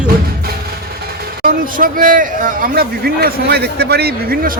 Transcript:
উৎসবে আমরা বিভিন্ন সময় দেখতে পারি বিভিন্ন।